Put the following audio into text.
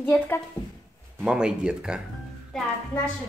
Детка. Мама и детка. Так, наши.